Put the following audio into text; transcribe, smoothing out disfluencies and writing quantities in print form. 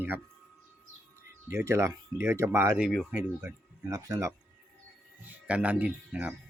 นี่ครับ เดี๋ยวจะมารีวิวให้ดูกันนะครับสำหรับ การดันดินนะครับ